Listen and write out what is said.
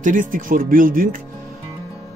Characteristic for building.